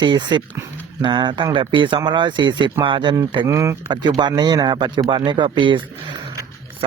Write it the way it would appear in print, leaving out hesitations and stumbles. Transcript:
40นะตั้งแต่ปี 2540 มาจนถึงปัจจุบันนี้นะปัจจุบันนี้ก็ปี